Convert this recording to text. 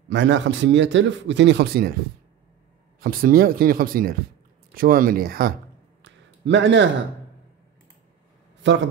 معناها 500,000 و52,000، 552,000. شو مليح ها، معناها فرق.